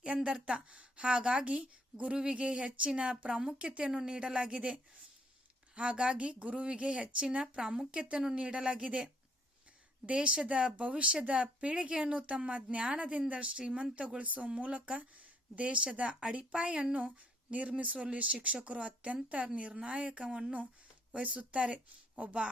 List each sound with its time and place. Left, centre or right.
0.0 s speech: right
10.1 s speech: right